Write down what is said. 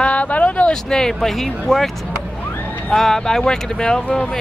I don't know his name, but he worked. I work in the mailroom,